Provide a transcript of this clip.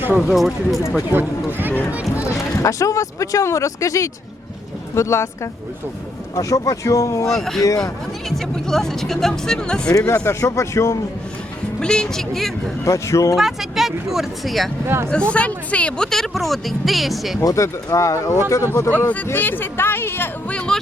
Что за очереди, почем, то что? А що у вас по чому? Розкажіть, будь ласка. А что почем у вас где? Дивіться, будь ласка, там все в нас. Ребята, что почем? Блінчики. Почем? 25 порція. Сальці, бутерброди 10. Вот это, вот это бутерброд Оце 10, да, і ви.